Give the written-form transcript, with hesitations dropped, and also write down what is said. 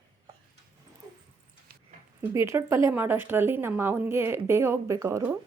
Beetroot ಪಲ್ಯ ಮಾಡೋಷ್ಟರಲ್ಲಿ ನಮ್ಮ ಮಾವನಿಗೆ ಬೇಗ ಹೋಗಬೇಕು ಅವರು.